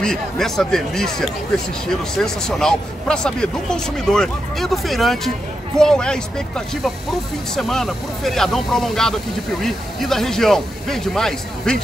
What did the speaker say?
Nessa delícia, com esse cheiro sensacional, para saber do consumidor e do feirante qual é a expectativa para o fim de semana, para o feriadão prolongado aqui de Piumhi e da região. Vende mais? Vende.